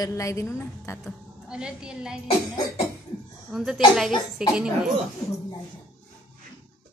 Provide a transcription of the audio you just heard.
लगाइदिनु न तातो। अलि तेल लगाइदिनु। हुन्छ, तेल लगाइदिएपछि सेके नि भयो।